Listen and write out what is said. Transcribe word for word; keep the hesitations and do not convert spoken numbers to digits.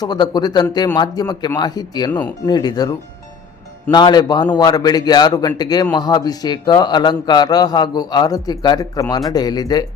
ಉತ್ಸವದ ಕುರಿತಂತೆ ಮಾಧ್ಯಮಕ್ಕೆ ಮಾಹಿತಿಯನ್ನು ನೀಡಿದರು. ನಾಳೆ ಭಾನುವಾರ ಬೆಳಿಗ್ಗೆ ಆರು ಗಂಟೆಗೆ ಮಹಾಭಿಷೇಕ, ಅಲಂಕಾರ ಹಾಗೂ ಆರತಿ ಕಾರ್ಯಕ್ರಮ ನಡೆಯಲಿದೆ.